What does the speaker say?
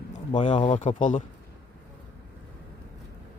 Bayağı hava kapalı.